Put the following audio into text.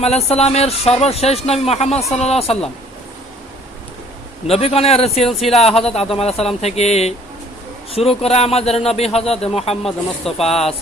আলাইহিস সালামের সর্বশেষ নবী মুহাম্মদ সাল্লাল্লাহু আলাইহি সাল্লাম। নবীগণের সিলসিলা হযরত আদম আলাইহিস সালাম থেকে শুরু করে আমাদের নবী হযরত মুহাম্মদ মুস্তাফা।